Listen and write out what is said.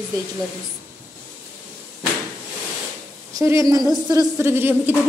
İzleyicilerimiz. Çöreğimden de ısır ısır veriyorum. İkide.